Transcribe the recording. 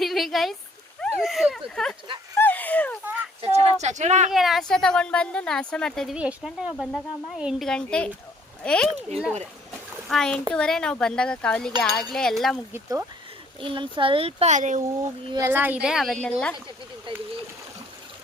Guys. ಇಲ್ಲಿಗೆ ನಾಷ್ಟ ತಗೊಂಡ್ ಬಂದು ನಾಷ್ಟ ಮಾಡ್ತಾ ಇದೀವಿ. ಎಷ್ಟು ಗಂಟೆ ನಾವು ಬಂದಾಗ ಅಮ್ಮ? 8 ಗಂಟೆ. ಏ ಇಲ್ಲ, ಹಾಂ, 8:30 ನಾವು ಬಂದಾಗ ಕಾವಲಿಗೆ. ಆಗಲೇ ಎಲ್ಲ ಮುಗೀತು. ಇನ್ನೊಂದು ಸ್ವಲ್ಪ ಅದೇ ಹೂ ಇವೆಲ್ಲ ಇದೆ, ಅವನ್ನೆಲ್ಲ.